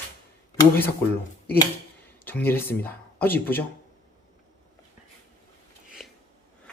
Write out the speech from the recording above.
요 회사 걸로 이게 정리를 했습니다. 아주 이쁘죠?